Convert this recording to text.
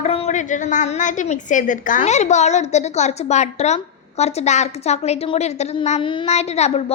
കൂടി ഇട്ടിട്ട് നന്നായിട്ട് മിക്സ് ചെയ്തെടുക്കാം. പിന്നെ ഒരു ബൗൾ എടുത്തിട്ട് കുറച്ച് ബട്ടറും കുറച്ച് ഡാർക്ക് ചോക്ലേറ്റും കൂടി എടുത്തിട്ട് നന്നായിട്ട് ഡബിൾ.